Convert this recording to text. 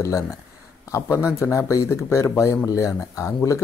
இல்லைன்னு. அப்போ தான் சொன்னேன், அப்போ இதுக்கு பேர் பயம் இல்லையான்னு. அவங்களுக்கு.